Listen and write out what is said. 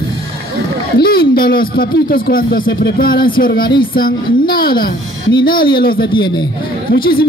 Lindo los papitos cuando se preparan, se organizan, nada, ni nadie los detiene. Muchísimas